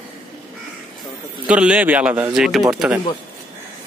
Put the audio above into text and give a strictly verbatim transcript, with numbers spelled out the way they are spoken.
তোর লেবি আলাদা যে একটু ভর্তা দেন।